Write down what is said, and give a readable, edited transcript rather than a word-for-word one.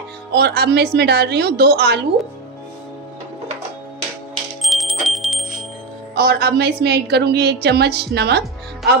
और अब मैं इसमें डाल रही हूँ 2 आलू। और अब मैं इसमें ऐड करूँगी 1 चम्मच नमक। अब